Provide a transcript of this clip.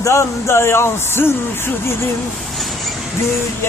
Da yansın şu dilim. Bir.